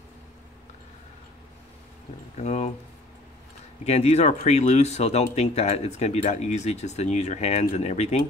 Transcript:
There we go. Again, these are pretty loose, so don't think that it's going to be that easy just to use your hands and everything.